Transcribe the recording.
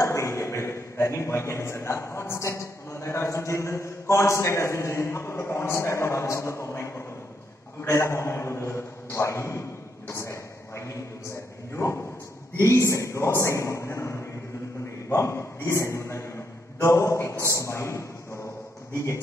Variable, that mean y and z are constant. നമ്മൾ എന്തായിട്ട് assume ചെയ്യുന്നത്? കോൺസ്റ്റന്റ് ആയിട്ട് അസ്യൂം ചെയ്യും. അപ്പോൾ ഇവിടെ കോൺസ്റ്റന്റ് ആയിട്ടുള്ള വാല്യൂസ് നമ്മൾ കോമൺ ആയി പുറത്തു. അപ്പോൾ ഇവിടെ ഏതാ കോമൺ ഉള്ളത്? Y into z, y into z into d psi, dou psi. നമ്മൾ എഴുതുന്നത് കഴിയുമ്പോൾ ഡി സൈ എന്തായിരിക്കണം? Dou x by dou d x.